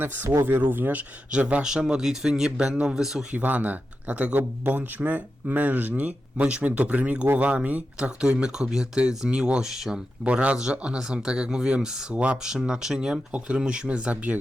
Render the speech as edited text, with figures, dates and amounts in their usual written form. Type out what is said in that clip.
W słowie również, że wasze modlitwy nie będą wysłuchiwane. Dlatego bądźmy mężni, bądźmy dobrymi głowami, traktujmy kobiety z miłością, bo raz, że one są, tak jak mówiłem, słabszym naczyniem, o którym musimy zabiegać.